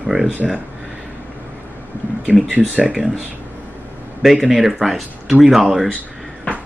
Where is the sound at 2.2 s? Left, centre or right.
Right.